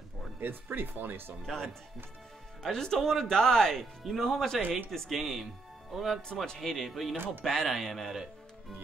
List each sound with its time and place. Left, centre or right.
0.4 s speech: right
1.4 s speech: centre
4.6 s speech: right
4.9 s speech: centre
6.4 s speech: centre
6.7 s speech: centre